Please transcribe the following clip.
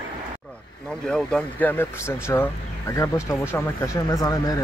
Номҷа я одами дига мепурсем ша. Агар дошта боша, мекашем, мезанем, мерем.